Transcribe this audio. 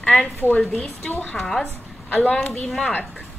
And fold these two halves along the mark.